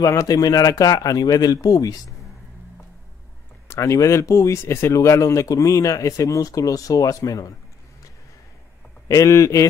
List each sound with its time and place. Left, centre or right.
0.0 s speech: left
3.6 s speech: left
9.0 s speech: left